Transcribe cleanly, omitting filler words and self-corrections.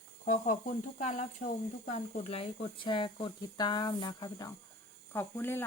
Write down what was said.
ขอขอบคุณทุกการรับชม ทุกการกดไลค์กดแชร์กดติดตามนะคะพี่น้อง ขอบคุณหลาย